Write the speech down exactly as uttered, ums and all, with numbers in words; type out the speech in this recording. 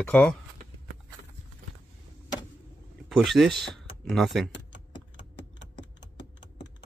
The car, push this, nothing.